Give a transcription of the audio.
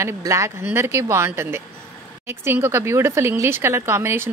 కానీ బ్లాక్ అందరికీ బాగుంటుంది. నెక్స్ట్ ఇంకొక beautiful English colour combination.